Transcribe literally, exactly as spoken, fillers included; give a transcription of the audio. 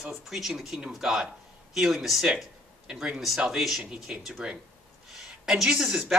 Of preaching the kingdom of God, healing the sick, and bringing the salvation he came to bring. And Jesus'